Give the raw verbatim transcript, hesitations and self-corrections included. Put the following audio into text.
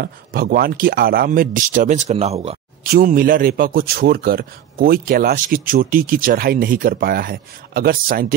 भगवान की आराम में डिस्टर्बेंस करना होगा। क्यों मिलारेपा को छोड़कर कोई कैलाश की चोटी की चढ़ाई नहीं कर पाया है? अगर साइंटिस्ट।